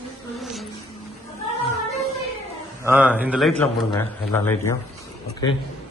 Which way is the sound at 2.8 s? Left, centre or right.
Centre.